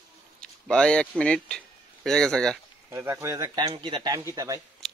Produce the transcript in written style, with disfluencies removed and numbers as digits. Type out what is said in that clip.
ভাই 1 মিনিট হয়ে গেছে গা। হয়ে যাক, হয়ে যাক। টাইম কিতা, টাইম কিতা ভাই?